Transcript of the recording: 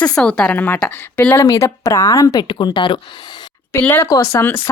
అవుతారనమాట. పిల్లల మీద ప్రాణం పెట్టుకుంటారు. పిల్లల కోసం.